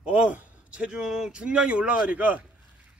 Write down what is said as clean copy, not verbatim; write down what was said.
체중 중량이 올라가니까.